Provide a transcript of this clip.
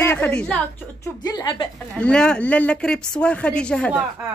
يا خديجة. لا، الثوب ديال العباء. لا لا لا، crêpe soie خديجة هذا.